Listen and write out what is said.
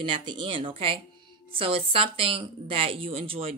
At the end, okay? So it's something that you enjoy.